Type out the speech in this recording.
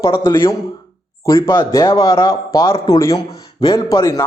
படத்துலையும் குறிப்பாக தேவாரா பார்ட் 2லையும் வேல்பாரி.